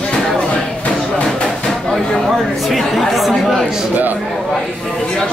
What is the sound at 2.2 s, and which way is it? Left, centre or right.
Speech, centre.